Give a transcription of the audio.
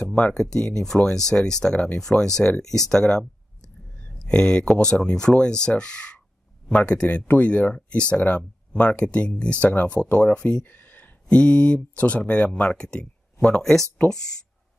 Marketing, Influencer, Instagram Influencer, Instagram, cómo ser un influencer, marketing en Twitter, Instagram Marketing, Instagram Photography y Social Media Marketing. Bueno, estos